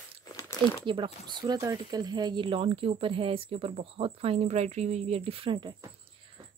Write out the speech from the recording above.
एक ये बड़ा खूबसूरत आर्टिकल है, ये लॉन के ऊपर है, इसके ऊपर बहुत फाइन एम्ब्रॉयडरी हुई हुई है, डिफरेंट है।